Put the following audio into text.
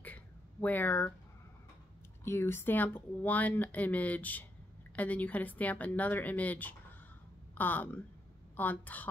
Where you stamp one image and then you kind of stamp another image on top.